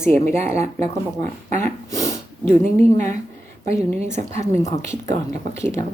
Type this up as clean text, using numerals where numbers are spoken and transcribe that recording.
เสียไม่ได้ละแล้วก็บอกว่าป้า อยู่นิ่งๆนะป้าอยู่นิ่งๆสักพักหนึ่งขอคิดก่อนแล้วก็คิดแล้ว